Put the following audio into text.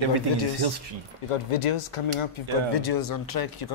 Everything is history. You got videos coming up. You've got videos on track. You got